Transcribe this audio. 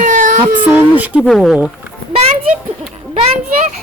Hapsolmuş gibi o. Bence.